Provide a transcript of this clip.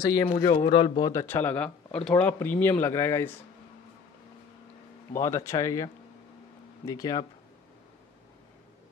ये मुझे ओवरऑल बहुत अच्छा लगा और थोड़ा प्रीमियम लग रहा है गाइस, बहुत अच्छा है ये, देखिए आप।